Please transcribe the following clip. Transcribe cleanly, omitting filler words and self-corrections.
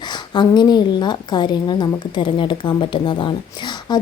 അങ്ങനെയുള്ള കാര്യങ്ങൾ നമുക്ക് തിരഞ്ഞെടുക്കാൻ പറ്റുന്നതാണ്.